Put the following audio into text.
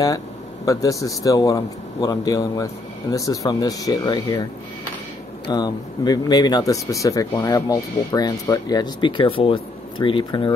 That, but this is still what I'm dealing with, and this is from this shit right here. Maybe not this specific one. I have multiple brands, but yeah, just be careful with 3D printer.